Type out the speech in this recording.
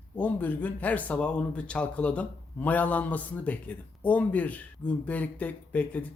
11 gün her sabah onu bir çalkaladım. Mayalanmasını bekledim. 11 gün birlikte bekledik.